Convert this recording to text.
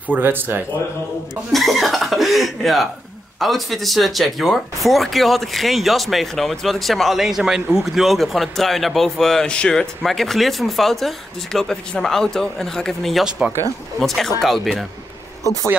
Voor de wedstrijd. Ja. Outfit is check, joh. Vorige keer had ik geen jas meegenomen. Toen had ik zeg maar alleen, zeg maar, hoe ik het nu ook heb, gewoon een trui en daarboven een shirt. Maar ik heb geleerd van mijn fouten. Dus ik loop eventjes naar mijn auto en dan ga ik even een jas pakken. Want het is echt wel koud binnen. Ook voor jou.